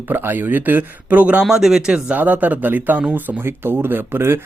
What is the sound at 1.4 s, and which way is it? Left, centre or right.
Speech, centre.